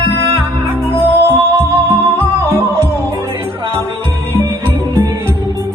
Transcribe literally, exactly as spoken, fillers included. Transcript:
โง่ คราวนี้